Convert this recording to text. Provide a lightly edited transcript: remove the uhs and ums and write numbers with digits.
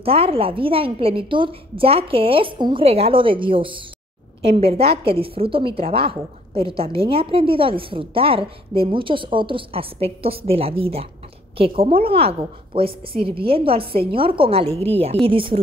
La vida en plenitud, ya que es un regalo de Dios. En verdad que disfruto mi trabajo, pero también he aprendido a disfrutar de muchos otros aspectos de la vida. ¿Que cómo lo hago? Pues sirviendo al Señor con alegría y disfrutando.